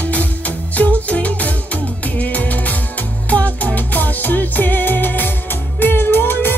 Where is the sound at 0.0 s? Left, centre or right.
Left.